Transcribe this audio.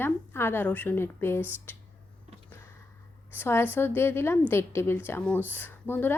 আদা রসুনের paste, soya sauce দিয়ে দিলাম 1.5 টেবিল চামচ। বন্ধুরা।